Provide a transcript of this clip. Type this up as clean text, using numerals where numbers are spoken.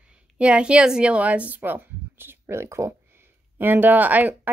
Yeah, he has yellow eyes as well, which is really cool. And I